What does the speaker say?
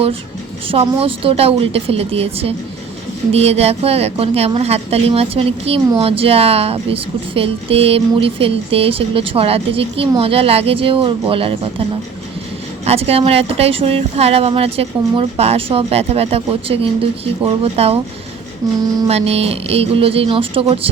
সমস্তটা উল্টে ফেলে দিয়েছে। দিয়ে দেখো এখন কেমন হাততালি মারছে, মানে কি মজা বিস্কুট ফেলতে, মুড়ি ফেলতে, সেগুলো ছড়াতে যে কি মজা লাগে যে ওর বলার কথা না। আজকে আমার এতটাই শরীর খারাপ, আমার আজকে কোমর পা সব ব্যথা ব্যথা করছে, কিন্তু কি করব তাও মানে এইগুলো যেই নষ্ট করছে।